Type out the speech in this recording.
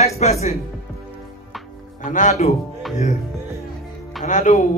Next person. Anado. Yeah. Anado.